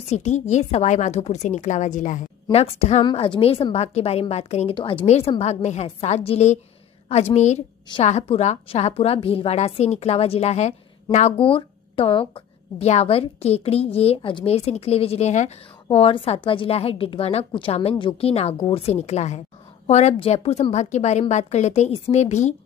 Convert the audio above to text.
City ये सवाई माधोपुर से निकला हुआ जिला है। नेक्स्ट हम अजमेर संभाग के बारे में बात करेंगे तो अजमेर संभाग में है 7 जिले। अजमेर, शाहपुरा भीलवाड़ा से निकला हुआ जिला है। नागौर, टोंक, ब्यावर, केकड़ी ये अजमेर से निकले हुए जिले हैं। और सातवां जिला है डिडवाना कुचामन जो कि नागौर से निकला है। और अब जयपुर संभाग के बारे में बात कर लेते हैं। इसमें भी